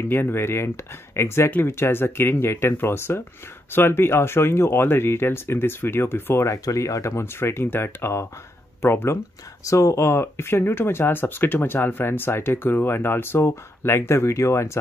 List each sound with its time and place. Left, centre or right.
0.0 s speech: left